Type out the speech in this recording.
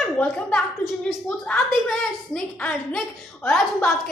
Welcome back to Ginger Sports. आप देख रहे हैं स्निक एंड निक और आज हम बात